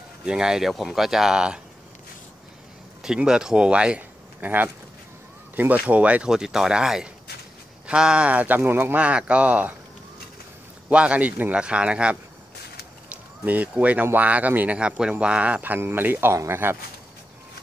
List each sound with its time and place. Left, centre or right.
0.2 s speech: centre
3.0 s speech: centre
5.6 s speech: centre
10.9 s speech: centre